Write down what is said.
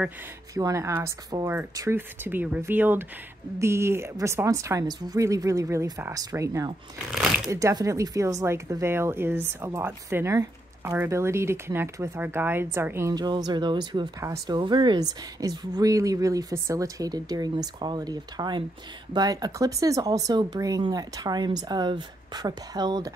If you want to ask for truth to be revealed, the response time is really, really, really fast right now. It definitely feels like the veil is a lot thinner. Our ability to connect with our guides, our angels, or those who have passed over is really, really facilitated during this quality of time. But eclipses also bring times of propelled